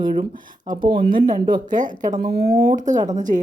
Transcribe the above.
വീഴും. അപ്പോൾ ഒന്നും രണ്ടും ഒക്കെ കിടന്നോടത്ത് കിടന്ന്.